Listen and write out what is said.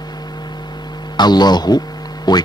Allahu.